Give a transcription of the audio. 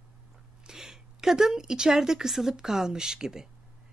Kadın içeride kısılıp kalmış gibi.